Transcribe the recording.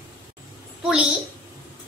புளி.